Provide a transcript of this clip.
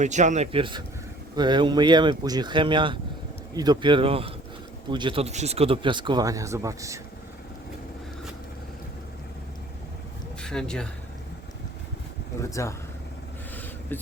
Mycia najpierw umyjemy, później chemia i dopiero pójdzie to wszystko do piaskowania. Zobaczcie. Wszędzie rdza.